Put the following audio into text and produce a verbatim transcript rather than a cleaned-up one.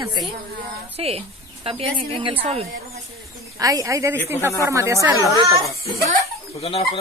Sí, también en, en el sol. Hay, hay de distintas formas de hacerlo.